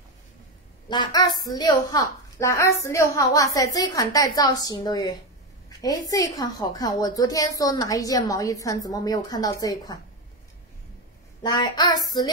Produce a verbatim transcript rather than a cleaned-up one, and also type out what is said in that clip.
来二十六号，来二十六号，哇塞，这一款带造型的耶！哎，这一款好看，我昨天说拿一件毛衣穿，怎么没有看到这一款？来二十六。